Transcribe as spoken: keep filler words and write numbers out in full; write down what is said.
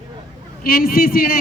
N C സിയുടെ.